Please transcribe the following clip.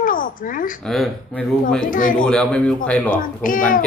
หลอกนะ เออ ไม่รู้ไม่รู้แล้วไม่รู้ใครหลอกผมกัน